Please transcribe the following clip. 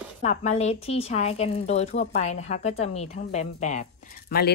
หรับเมล็ดที่ใช้กันโดยทั่วไปนะคะ ก็จะมีทั้งแบบเมล็ด